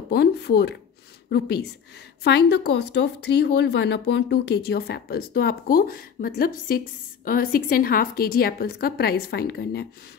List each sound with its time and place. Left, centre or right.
0.1 s speech: left